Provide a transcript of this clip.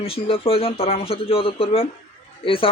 মেশিনগুলো প্রয়োজন তারা আমার সাথে যোগাযোগ করবেন। এছাড়া।